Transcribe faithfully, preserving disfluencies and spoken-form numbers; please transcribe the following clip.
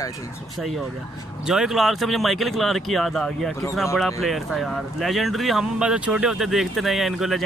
सही हो गया। जॉय क्लार्क से मुझे माइकल क्लार्क की याद आ गया, कितना बड़ा प्लेयर था यार, लेजेंडरी। हम मतलब छोटे होते देखते नहीं हैं इनको।